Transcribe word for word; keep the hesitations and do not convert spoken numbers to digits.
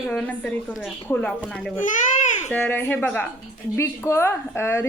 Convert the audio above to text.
नंतर हे करूया, खोलू आपण आल्यावर. तर हे बघा, बिको.